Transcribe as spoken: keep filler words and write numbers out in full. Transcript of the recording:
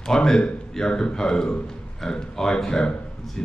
I met Jacopo at I C A P, it's the